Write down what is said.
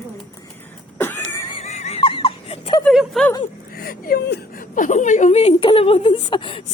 Tata, yung parang may umiing kalabaw dun sa.